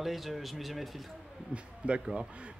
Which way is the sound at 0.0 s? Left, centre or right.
Centre.